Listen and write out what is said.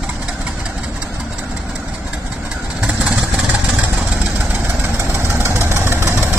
(no speech)